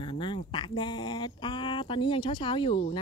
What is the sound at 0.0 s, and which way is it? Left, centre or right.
Speech, left.